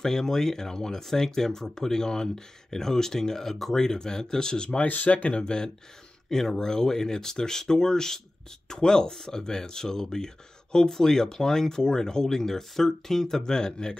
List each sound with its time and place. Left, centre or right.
0.0 s speech: centre
4.8 s speech: left
5.1 s speech: left
5.4 s speech: left
6.3 s speech: centre
9.1 s speech: centre